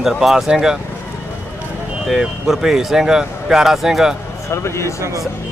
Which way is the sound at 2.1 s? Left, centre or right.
Centre.